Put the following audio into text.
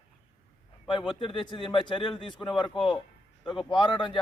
పై ఒత్తిడి తెచ్చి దీనిపై చర్యలు తీసుకునే వరకు పోరాటం.